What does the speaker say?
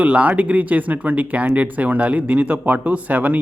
Law degree చేసినటువంటి candidates అయి ఉండాలి. దీనితో పాటు 7.